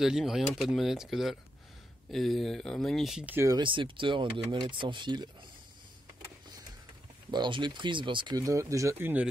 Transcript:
D'alim, rien, pas de manette, que dalle. Et un magnifique récepteur de manette sans fil. Bah alors je l'ai prise parce que déjà une, elle